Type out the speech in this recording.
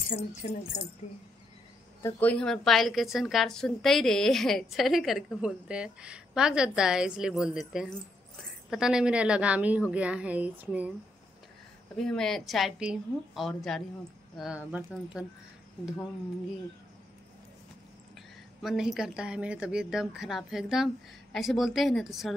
छन छन करते हैं तो कोई हमारे पायल के छनकार सुनते ही रहे, चले करके बोलते हैं, भाग जाता है, इसलिए बोल देते हैं। पता नहीं मेरा लगाम ही हो गया है इसमें। अभी मैं चाय पी हूँ और जा रही हूँ बर्तन वर्तन धोऊंगी। मन नहीं करता है, मेरी तबीयत एकदम खराब है एकदम। ऐसे बोलते हैं ना तो सर।